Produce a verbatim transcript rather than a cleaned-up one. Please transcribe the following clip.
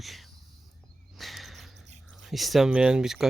İstenmeyen birkaç.